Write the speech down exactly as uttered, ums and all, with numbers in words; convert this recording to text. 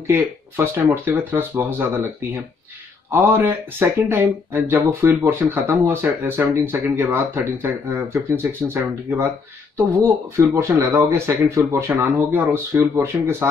कि first time उठते हुए थ्रस्ट बहुत ज्यादा लगती है। और सेकंड टाइम जब वो फ्यूल पोर्शन खत्म हुआ सेवनटीन सेकंड के बाद, thirteen fifteen sixteen seventeen के बाद, तो वो फ्यूल पोर्शन लैदा हो गया, second fuel portion on हो गया और उस फ्यूल पोर्शन के साथ।